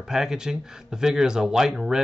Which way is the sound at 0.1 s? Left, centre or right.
Centre.